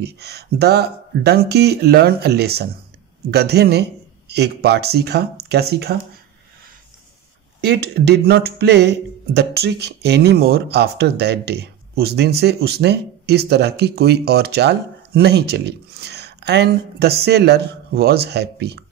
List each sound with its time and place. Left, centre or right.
0.0 s speech: right
7.6 s speech: right